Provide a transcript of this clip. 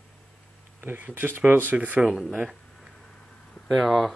You can just about see the filament there. They are